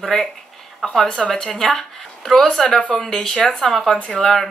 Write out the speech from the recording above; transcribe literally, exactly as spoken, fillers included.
Aku nggak bisa bacanya. Terus ada foundation sama concealer.